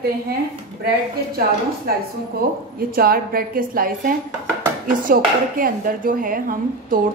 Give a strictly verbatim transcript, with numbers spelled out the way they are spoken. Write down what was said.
हैं ब्रेड के चारों स्लाइसों को, ये चार ब्रेड के स्लाइस हैं, इस चॉपर के अंदर जो है हम तोड़।